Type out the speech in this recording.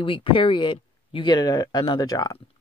Week period, you get another job.